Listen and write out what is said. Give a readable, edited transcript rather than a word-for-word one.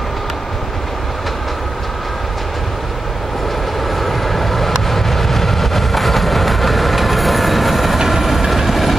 (no speech)